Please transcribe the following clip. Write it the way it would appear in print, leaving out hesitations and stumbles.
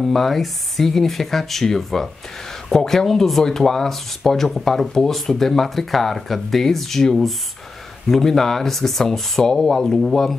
Mais significativa. Qualquer um dos 8 astros pode ocupar o posto de matricarca, desde os luminares, que são o Sol, a Lua,